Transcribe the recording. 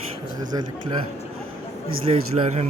Özellikle izleyicilerin.